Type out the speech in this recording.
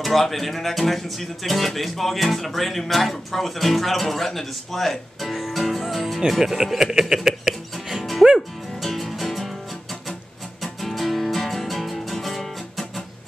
Broadband internet connection, season tickets to baseball games, and a brand new MacBook Pro with an incredible Retina display. Woo!